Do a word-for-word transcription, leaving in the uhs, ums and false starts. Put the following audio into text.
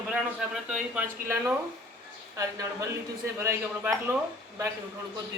ભરાણો છે આપણે તો એ પાંચ કિલાનો. આ રીતના આપણે ભરી લીધું છે, ભરાઈ ગયો આપણો બાટલો. બાકીનું થોડુંક.